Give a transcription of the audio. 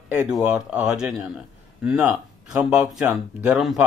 Էդուարդ Աղաջանյանը։ Նա խմբակցության դռնփակ։